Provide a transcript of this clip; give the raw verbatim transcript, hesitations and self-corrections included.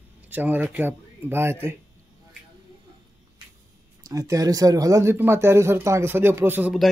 چانور رکيا باهه تي ۽ تياريون سياريون هلن ٿيون پيون. مان تياريون سياريون توهان کي سڄو پروسيس ٻڌائي.